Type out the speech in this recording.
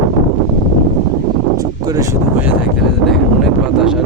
চুপ করে শুধু বসে থাকতে হবে। দেখেন অনেক বাতাস। আর